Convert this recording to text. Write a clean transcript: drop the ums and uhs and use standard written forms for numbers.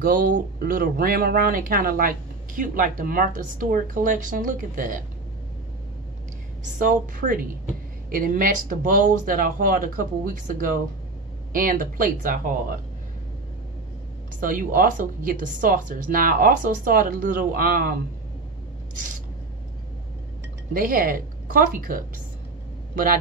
Gold little rim around it, kind of like cute, like the Martha Stewart collection. Look at that. So pretty. It matched the bowls that I hauled a couple weeks ago and the plates I hauled. So you also can get the saucers. Now I also saw the little, they had coffee cups, but I